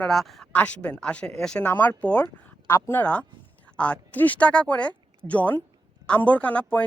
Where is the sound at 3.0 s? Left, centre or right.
Centre.